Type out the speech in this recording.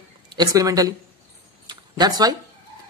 Experimentally. That's why.